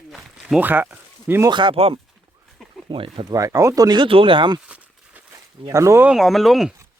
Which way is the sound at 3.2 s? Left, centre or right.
Right.